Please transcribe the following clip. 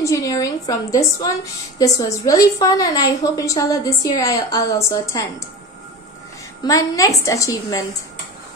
Engineering from this one. This was really fun, and I hope inshallah this year I'll also attend. My next achievement.